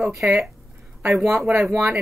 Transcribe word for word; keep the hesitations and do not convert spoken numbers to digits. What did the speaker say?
Okay, I want what I want.